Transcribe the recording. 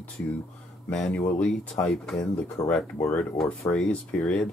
To manually type in the correct word or phrase, period.